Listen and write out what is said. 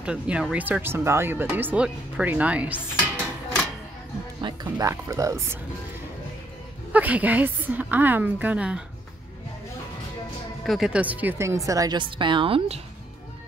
To, you know, research some value, but these look pretty nice. Might come back for those. Okay, guys, I'm gonna go get those few things that I just found.